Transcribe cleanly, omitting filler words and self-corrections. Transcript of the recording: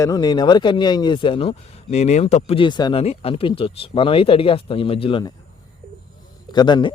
నేను ఎవరికి అన్యాయం చేశాను, నేనేం తప్పు చేశానని అనిపించవచ్చు. మనమైతే అడిగేస్తాం ఈ మధ్యలోనే కదండి.